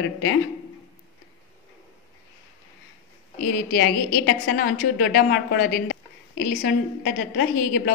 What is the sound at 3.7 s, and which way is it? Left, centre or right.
A woman's voice, left.